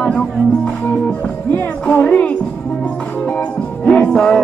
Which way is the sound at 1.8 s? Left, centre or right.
Centre.